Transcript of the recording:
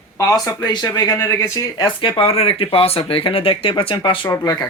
Power supply হিসেবে এখানে রেখেছি এসকে পাওয়ারের একটি পাওয়ার সাপ্লাই। এখানে দেখতে পাচ্ছেন 500 ওয়াট লেখা।